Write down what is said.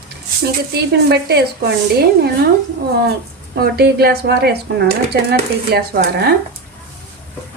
మీకు తీపిని బట్టి వేసుకోండి. నేను టీ గ్లాస్ వార వేసుకున్నాను, చిన్న టీ గ్లాస్ వార.